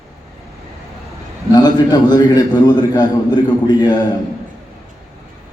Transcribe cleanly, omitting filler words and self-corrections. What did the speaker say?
நலத்திட்ட உதவிகளை பெறுவதற்காக வந்திருக்கக்கூடிய.